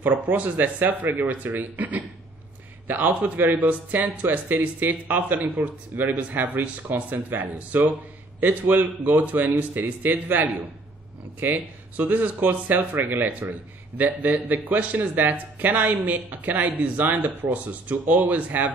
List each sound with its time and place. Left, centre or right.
0.0 s speech: right